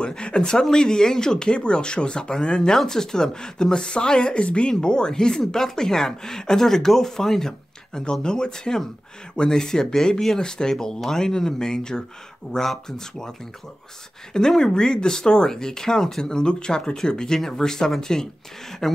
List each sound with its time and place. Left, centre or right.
0.0 s speech: left
14.3 s speech: centre